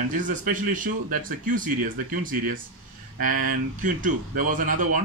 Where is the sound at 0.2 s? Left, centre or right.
Right.